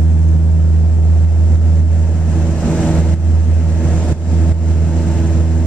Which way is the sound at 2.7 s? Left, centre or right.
Centre.